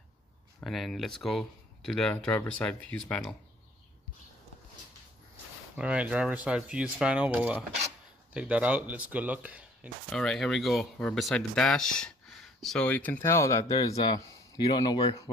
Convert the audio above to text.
And then let's go to the driver's side fuse panel. All right, driver's side fuse panel, we'll take that out. Let's go look. All right, here we go. We're beside the dash. So you can tell that there's you don't know where